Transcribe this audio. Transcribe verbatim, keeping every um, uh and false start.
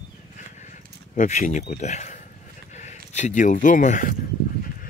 Вообще никуда. Сидел дома.